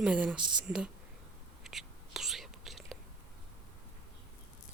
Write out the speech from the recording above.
Ölmeden aslında küçük pusu yapabilirdim.